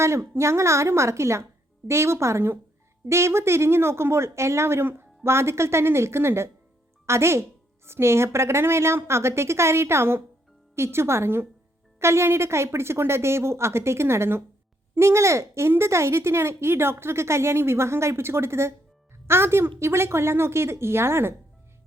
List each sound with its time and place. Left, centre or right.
0.0 s speech: right